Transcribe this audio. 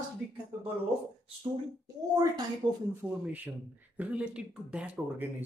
Must be capable of storing all type of information related to that organism.